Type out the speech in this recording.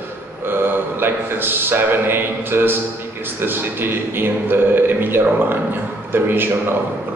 Like 7, 8 biggest city in the Emilia-Romagna, the region of